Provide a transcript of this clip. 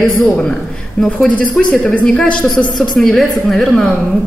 Реализовано. Но в ходе дискуссии это возникает, что, собственно, является, наверное,